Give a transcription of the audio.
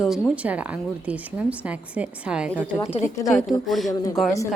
তরমুজ আর আঙ্গুর দিয়েছিলাম স্ন্যাক্সে 11:30টার দিকে, যেহেতু গরম।